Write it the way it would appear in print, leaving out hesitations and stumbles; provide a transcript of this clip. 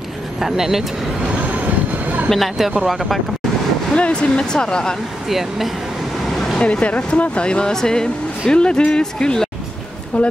Tänne nyt. Mennään etsiä joku ruokapaikka. Löysimme Zaraan tiemme. Eli tervetuloa taivaaseen. Yllätys, kyllä.